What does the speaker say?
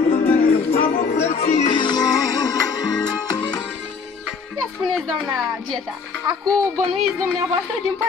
Ia spuneți, doamna Geta, acum bănuiți dumneavoastră din